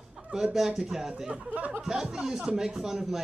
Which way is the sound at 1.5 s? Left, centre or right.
Right.